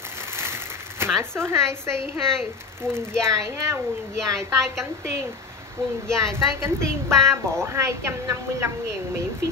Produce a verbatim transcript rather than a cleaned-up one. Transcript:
Mã số hai size hai, quần dài ha, quần dài tay cánh tiên, quần dài tay cánh tiên ba bộ hai trăm năm mươi lăm ngàn miễn phí.